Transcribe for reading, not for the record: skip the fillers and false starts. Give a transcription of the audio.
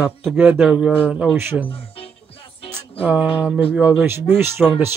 Together we are an ocean. May we always be strong. The